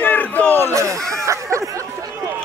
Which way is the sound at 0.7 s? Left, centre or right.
Right.